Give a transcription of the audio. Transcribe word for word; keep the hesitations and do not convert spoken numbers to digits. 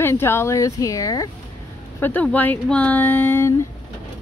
Dollars here for the white one.